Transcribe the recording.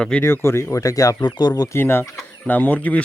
Video করি, ওইটা কি আপলোড করব কি না, না মুরগি।